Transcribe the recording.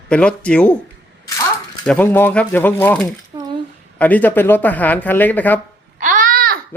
เป็นรถจิ๋ว อย่าเพิ่งมองครับ อย่าเพิ่งมอง อันนี้จะเป็นรถทหารคันเล็กนะครับ อ่า